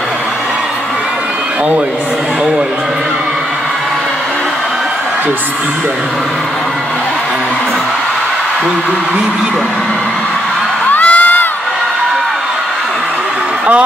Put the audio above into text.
Always, always. Just be there. And we be there.